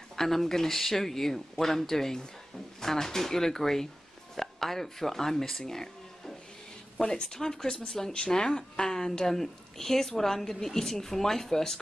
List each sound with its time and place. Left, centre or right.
0.1 s a woman's voice: centre